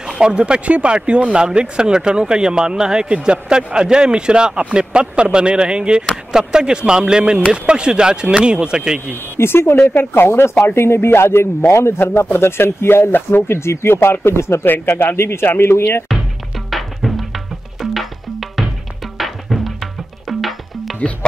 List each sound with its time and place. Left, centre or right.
0.2 s speech: centre
9.4 s speech: left
13.6 s speech: left
14.9 s speech: left
16.7 s music: centre